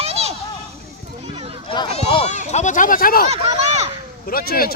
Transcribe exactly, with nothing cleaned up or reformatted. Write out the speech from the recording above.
자, 어, 잡아, 잡아, 잡아. 그렇지.